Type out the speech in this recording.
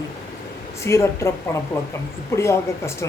சீரற்ற பணப்புழக்கம், இப்படியாக கஷ்ட.